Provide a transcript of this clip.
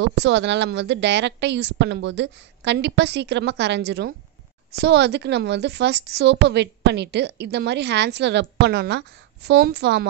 So அதனால் நம்ம வந்து டைரெக்டாக யூஸ் பண்ணும்போது கண்டிப்பாக சீக்கிரமாக கரைஞ்சிரும். ஸோ அதுக்கு நம்ம வந்து ஃபஸ்ட் சோப்பை வெட் பண்ணிவிட்டு இந்த மாதிரி ஹேண்ட்ஸில் ரப் பண்ணோன்னா ஃபோம் ஃபார்ம்.